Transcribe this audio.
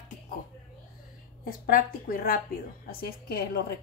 Es práctico y rápido, así es que lo recomiendo.